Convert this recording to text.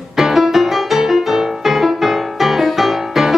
(no speech)